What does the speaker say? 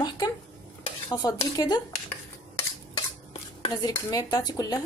محكم. هفضيه كده، انزل الكمية بتاعتي كلها.